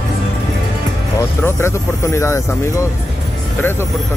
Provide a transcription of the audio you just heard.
Otro, tres oportunidades, amigos. Tres oportunidades.